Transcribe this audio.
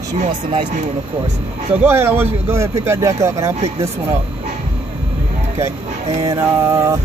She wants the nice new one, of course. So go ahead, I want you to go ahead and pick that deck up, and I'll pick this one up. Okay, and.